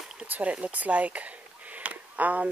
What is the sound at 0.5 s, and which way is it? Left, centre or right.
Speech, right.